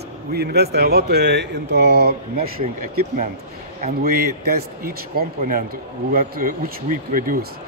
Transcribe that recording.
We invest a lot into measuring equipment, and we test each component which we produce.